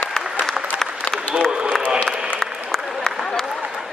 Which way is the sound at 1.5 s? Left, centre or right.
Right.